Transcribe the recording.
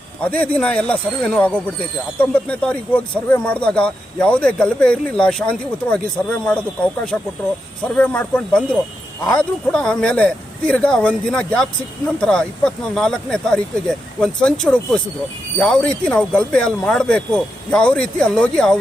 ಅದೇ ದಿನ ಎಲ್ಲ ಸರ್ವೆನೂ ಆಗೋಗ್ಬಿಡ್ತೈತೆ. 19ನೇ ತಾರೀಕು ಹೋಗಿ ಸರ್ವೆ ಮಾಡಿದಾಗ ಯಾವುದೇ ಗಲಭೆ ಇರಲಿಲ್ಲ. ಶಾಂತಿಯುತವಾಗಿ ಸರ್ವೆ ಮಾಡೋದಕ್ಕೆ ಅವಕಾಶ ಕೊಟ್ಟರು. ಸರ್ವೆ ಮಾಡ್ಕೊಂಡು ಬಂದರು. ಆದರೂ ಕೂಡ ಆಮೇಲೆ ತಿರ್ಗಾ ಒಂದಿನ ಗ್ಯಾಪ್ ಸಿಕ್ಕ ನಂತರ 24ನೇ ತಾರೀಕಿಗೆ ಒಂದು ಸಂಚು ರೂಪಿಸಿದ್ರು. ಯಾವ ರೀತಿ ನಾವು ಗಲಭೆ ಅಲ್ಲಿ ಮಾಡಬೇಕು, ಯಾವ ರೀತಿ ಅಲ್ಲೋಗಿ ಆ